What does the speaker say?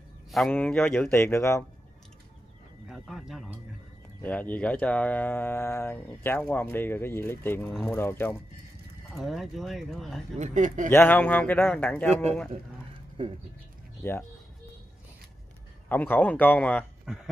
Ông có giữ tiền được không? Dạ, có cháu nội kìa. Dạ, gì gửi cho cháu của ông đi rồi cái gì lấy tiền mua đồ cho ông. Chú ơi, đó là Dạ không, không, cái đó tặng cho ông luôn á. Dạ. Ông khổ hơn con mà.